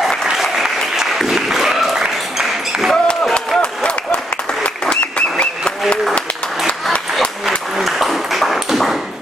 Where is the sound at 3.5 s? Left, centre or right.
Left.